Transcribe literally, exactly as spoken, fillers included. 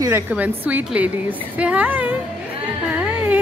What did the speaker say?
Recommend sweet ladies. Say hi. Hi.